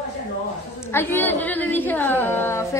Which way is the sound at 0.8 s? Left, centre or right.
Centre.